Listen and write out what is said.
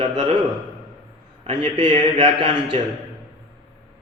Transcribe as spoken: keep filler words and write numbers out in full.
గద్దరు అని చెప్పి వ్యాఖ్యానించారు.